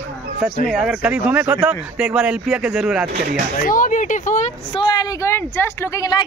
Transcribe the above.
सच में अगर कभी घूमे को तो एक बार एल्पिया के जरूर याद करिए। So beautiful, so elegant, just looking like।